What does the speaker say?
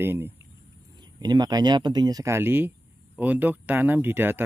Ini makanya pentingnya sekali untuk tanam di datar.